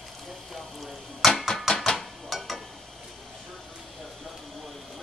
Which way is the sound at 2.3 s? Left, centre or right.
Centre.